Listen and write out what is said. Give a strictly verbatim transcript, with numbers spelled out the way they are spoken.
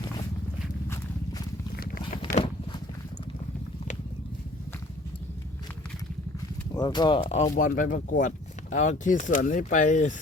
แล้วก็เอาบอลไปประกวด เอาที่สวนนี้ไป